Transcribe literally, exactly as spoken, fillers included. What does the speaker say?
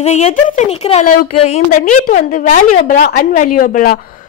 இதை எதிர்த்து நிற்கிற அளவுக்கு இந்த நீட் வந்து வேல்யூபிளா அன்வேல்யூபிளா?